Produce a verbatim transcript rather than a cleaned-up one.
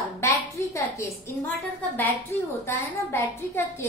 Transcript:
Battery का case, inverter का battery होता है ना, बैटरी का केस।